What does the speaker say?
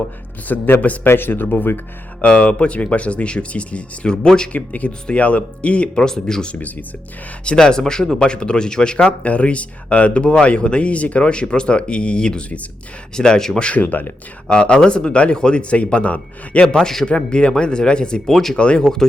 Тобто це небезпечний дробовик. Потім, як бачите, знищую всі слюрбочки, які тут стояли, і просто біжу собі звідси. Сідаю за машину, бачу по дорозі чувачка, рись, добиваю його на easy, коротше, просто і їду звідси. Сідаючи в машину далі. Але за мною далі ходить цей банан. Я бачу, що прямо біля мене з'являється цей пончик, але його хтось.